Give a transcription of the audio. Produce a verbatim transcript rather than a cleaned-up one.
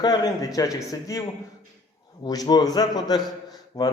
Лікарень, дитячих садів, в учбових закладах.